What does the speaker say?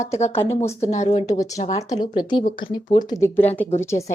కన్నుమూస్తున్నారు అంటూ వచ్చిన వార్తలు ప్రతి ఒక్కరిని పూర్తి దిగ్భ్రాంతికి గురిచేశాయి.